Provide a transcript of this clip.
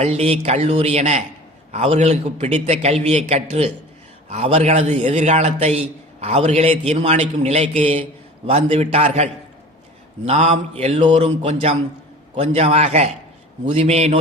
பள்ளி, கல்லூரி என அவர்களுக்கு பிடித்த கல்வியை கற்று அவர்களது எதிர்காலத்தை அவர்களே தீர்மானிக்கும் நிலைக்கு வந்துவிட்டார்கள். நாம் எல்லோரும் கொஞ்சம் கொஞ்சமாக முதுமையை.